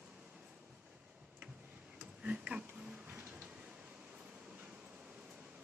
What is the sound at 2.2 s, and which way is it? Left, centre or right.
Tick-tock, centre.